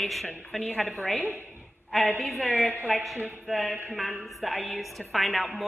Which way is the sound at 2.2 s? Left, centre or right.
Centre.